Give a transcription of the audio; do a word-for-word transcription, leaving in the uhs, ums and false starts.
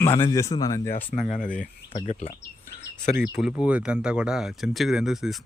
మనం చేస్తుంది మనం చేస్తున్నాం కానీ అది తగ్గట్లా. సరే, ఈ పులుపు ఇదంతా కూడా చింత చిగురు ఎందుకు తీసు.